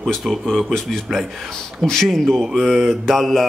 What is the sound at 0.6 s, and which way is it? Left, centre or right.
Speech, centre.